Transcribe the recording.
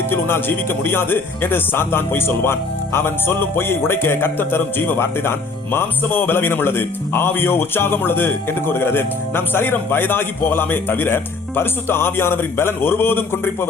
உன்னால் ஜீவிக்க முடியாது என்று சாத்தான் பொய் சொல்வான். அவன் சொல்லும் பொய்யை உடைக்க கர்த்தர் தரும் ஜீவ வார்த்தை தான், மாம்சமோ பலவீனம் உள்ளது, ஆவியோ உற்சாகம் உள்ளது என்று கூறுகிறது. நம் சரீரம் வயதாகி போகலாமே தவிர பரிசுத்த ஆவியானவரின் பலன் ஒருபோதும் குன்றிப்போவது.